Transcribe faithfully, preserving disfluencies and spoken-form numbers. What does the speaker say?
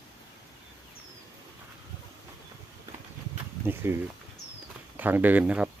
นี่คือ ทางเดินนะครับ